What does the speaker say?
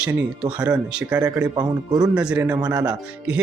क्षणी तो हरण शिकाऱ्याकडे पाहून करुण नजरेनं म्हणाला की हे.